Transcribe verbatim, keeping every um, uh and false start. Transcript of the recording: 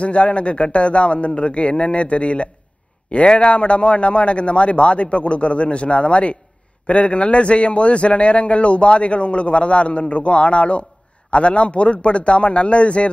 செஞ்சாலும் எனக்கு கெட்டது தான் வந்துட்டு இருக்கு, என்னன்னே தெரியல, ஏழாம் இடமோ என்னமோ எனக்கு இந்த மாதிரி பாதிப்பை கொடுக்கறதுன்னு சொன்னா, அந்த மாதிரி பிறருக்கு நல்லது செய்யும் போது சில நேரங்கள்ல உபாதைகள் உங்களுக்கு வரதா இருந்துட்டு இருக்கும். ஆனாலும் அதெல்லாம் பொருட்படுத்தாம நல்லது செய்யற.